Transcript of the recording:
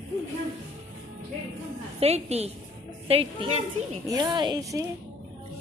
30. 30. 30? Yeah, is it?